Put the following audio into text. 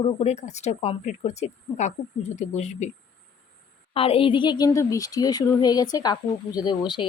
করে কাজটা কমপ্লিট করছি, কাকু পুজোতে বসবে। আর এইদিকে কিন্তু বৃষ্টিও শুরু হয়ে গেছে, কাকুও পুজোতে বসে।